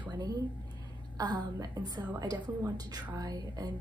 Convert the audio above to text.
20. And so I definitely want to try and